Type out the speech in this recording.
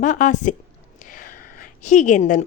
ಆಸೆ. ಹೀಗೆಂದನು.